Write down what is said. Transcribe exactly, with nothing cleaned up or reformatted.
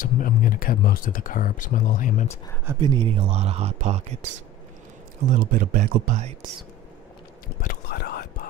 I'm, I'm gonna cut most of the carbs, my little ham. I've been eating a lot of Hot Pockets, a little bit of Bagel Bites, but a lot of Hot Pockets.